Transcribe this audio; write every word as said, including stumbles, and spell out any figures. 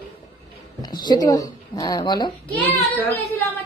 সত্যি কথা- হ্যাঁ বলো। কে নজর দিয়েছিল আমার?